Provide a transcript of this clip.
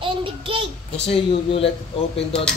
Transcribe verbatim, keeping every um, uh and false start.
And the gate. Kasi you, you let it open the.